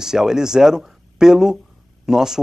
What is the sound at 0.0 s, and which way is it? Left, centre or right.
Speech, centre.